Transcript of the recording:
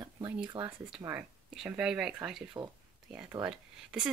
My new glasses tomorrow, which I'm very, very excited for. But yeah, I thought this is.